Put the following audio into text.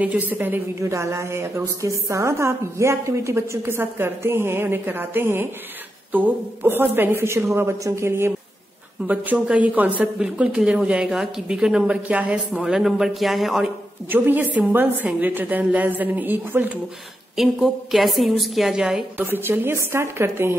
जो इससे पहले वीडियो डाला है, अगर उसके साथ आप ये एक्टिविटी बच्चों के साथ करते हैं, उन्हें कराते हैं, तो बहुत बेनिफिशियल होगा बच्चों के लिए। बच्चों का ये कॉन्सेप्ट बिल्कुल क्लियर हो जाएगा कि बिगर नंबर क्या है, स्मॉलर नंबर क्या है, और जो भी ये सिंबल्स हैं greater than, less than and equal to, इनको कैसे यूज किया जाए। तो फिर चलिए स्टार्ट करते हैं।